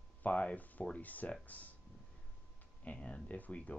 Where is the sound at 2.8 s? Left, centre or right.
Centre.